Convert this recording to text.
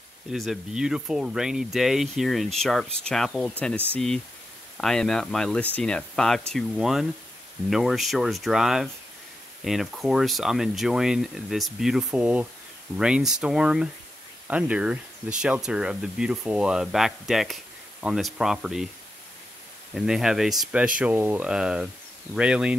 It is a beautiful rainy day here in Sharps Chapel, Tennessee. I am at my listing at 521 North Shores Drive. And of course, I'm enjoying this beautiful rainstorm under the shelter of the beautiful back deck on this property. And they have a special railing.